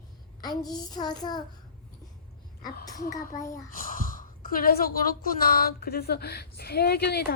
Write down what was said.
안 씻어서 아픈가 봐요. 그래서 그렇구나. 그래서 세균이 다.